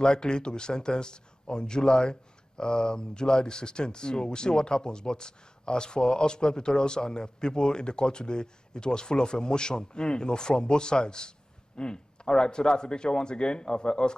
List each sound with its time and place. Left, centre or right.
0.0 s speech: left